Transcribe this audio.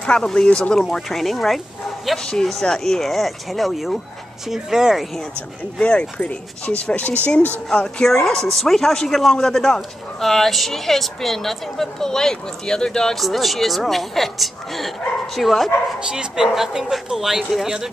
Probably use a little more training, right? Yep. She's, yeah, hello you. She's very handsome and very pretty. She seems curious and sweet. How's she get along with other dogs? She has been nothing but polite with the other dogs that she has met. She what? She's been nothing but polite with the other